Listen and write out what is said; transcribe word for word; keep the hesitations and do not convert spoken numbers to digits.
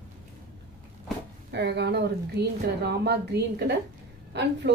அழகான ஒரு green colour, Rama green colour and flow.